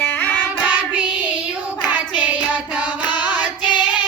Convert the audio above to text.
ભાભી ઊભા છે અધ વચ્ચે.